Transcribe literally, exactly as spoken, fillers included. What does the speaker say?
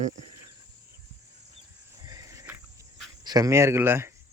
செம்மையாக இருக்குல்ல.